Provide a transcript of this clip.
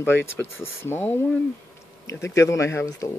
Bites, but it's the small one. I think the other one I have is the